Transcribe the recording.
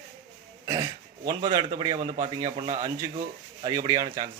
9 அடுத்தபடியாக வந்து பார்த்தீங்க அப்படின்னா 5க்கு அதிகப்படியான சான்சஸ்.